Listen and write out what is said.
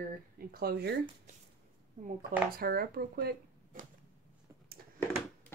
Enclosure. And we'll close her up real quick.